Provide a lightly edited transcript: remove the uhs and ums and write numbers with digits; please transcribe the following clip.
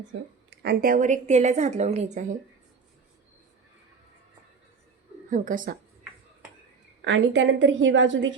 असं. आणि त्यावर एक तेलाचा हात लावून घ्यायचा आहे हलकासा. आणि त्यानंतर ही बाजू देखील.